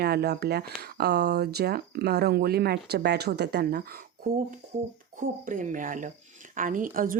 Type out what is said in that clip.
मिळालं. आपल्या ज्या रंगोली मॅटच्या बॅच होत्या त्यांना खूप खूप खूप प्रेम मिळालं आणि अजून.